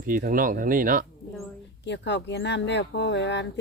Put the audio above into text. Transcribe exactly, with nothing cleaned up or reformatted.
พี่ทั้งน้องทั้งนี้เนาะ โดย เกี่ยวข้าวเกี่ยวน้ำแล้วพ่อไว้วัน.